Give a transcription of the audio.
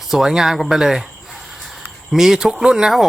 สวยงามกันไปเลย มีทุกรุ่นนะครับผม